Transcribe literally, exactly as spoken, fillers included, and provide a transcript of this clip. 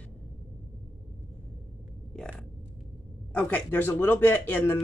Yeah. Okay, there's a little bit in the